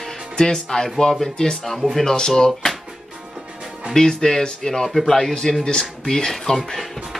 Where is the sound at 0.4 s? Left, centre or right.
Left.